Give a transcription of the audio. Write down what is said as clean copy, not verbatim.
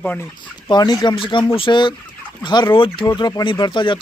पानी कम से कम उसे हर रोज़ थोड़ा थोड़ा पानी भरता जाता।